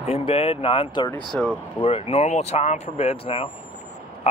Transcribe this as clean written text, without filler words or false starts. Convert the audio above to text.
In bed, 9:30, so we're at normal time for beds now.